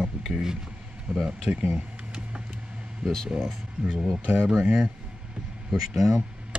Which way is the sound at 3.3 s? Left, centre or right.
Centre.